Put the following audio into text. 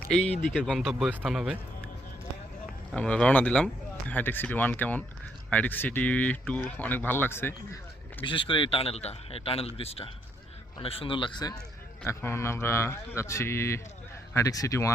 এই দিকের গন্তব্য স্থান হবে। আমরা রওনা দিলাম। Hi tech city 1 কেমন, hi tech city 2 অনেক ভালো লাগছে, বিশেষ করে এই টানেলটা, এই টানেল ব্রিজটা অনেক সুন্দর লাগছে। এখন আমরা যাচ্ছি hi tech city 1।